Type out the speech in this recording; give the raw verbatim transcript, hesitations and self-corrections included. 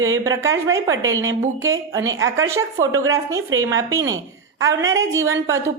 પ્રકાશભાઈ પટેલને બુકે અને આકર્ષક ફોટોગ્રાફની ફ્રેમ આપીને આવનારા જીવન પથ.